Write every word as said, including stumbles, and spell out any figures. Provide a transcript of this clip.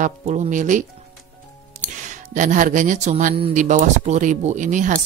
puluh mili dan harganya cuman di bawah sepuluh ribu. Ini hasil.